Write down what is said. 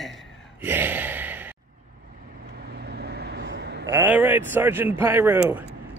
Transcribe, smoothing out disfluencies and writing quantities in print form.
Yeah. All right, Sergeant Pyro.